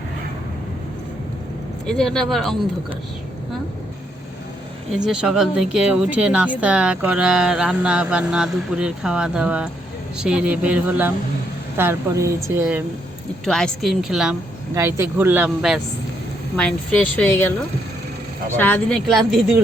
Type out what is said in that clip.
এই জায়গাটা আবার অন্ধকার। হ্যাঁ, এই যে সকাল থেকে উঠে নাস্তা করা, রান্না বান্না, দুপুরের খাওয়া দাওয়া সেরে বের হলাম। তারপরে এই যে একটু আইসক্রিম খেলাম, গাড়িতে ঘুরলাম, ব্যাস মাইন্ড ফ্রেশ হয়ে গেল, সারাদিনের ক্লান্তি দূর।